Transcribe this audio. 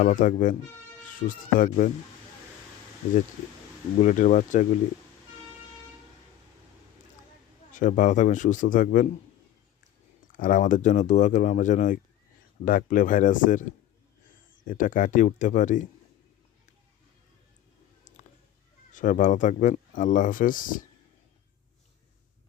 ভালো থাকবেন, সুস্থ থাকবেন। এই যে বুলেটের বাচ্চাগুলি, সবাই ভালো থাকবেন, সুস্থ থাকবেন। আর আমাদের জন্য দোয়া করবেন, আমরা যেন ডাক প্লে ভাইরাসের এটা কাটিয়ে উঠতে পারি। সবাই ভালো থাকবেন, আল্লাহ হাফেজ।